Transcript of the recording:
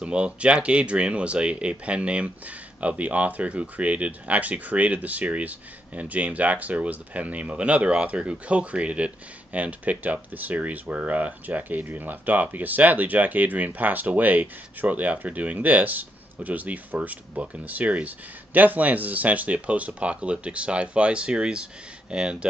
Well, Jack Adrian was a pen name of the author who actually created the series, and James Axler was the pen name of another author who co-created it and picked up the series where Jack Adrian left off, because sadly Jack Adrian passed away shortly after doing this, which was the first book in the series. Deathlands is essentially a post-apocalyptic sci-fi series, and